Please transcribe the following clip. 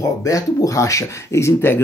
Roberto Borracha, ex-integrante.